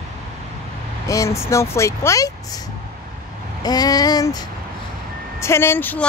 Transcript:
In snowflake white and 10-inch long.